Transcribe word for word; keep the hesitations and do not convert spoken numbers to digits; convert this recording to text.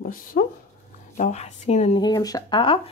بصوا لو حسينا ان هي مشققه.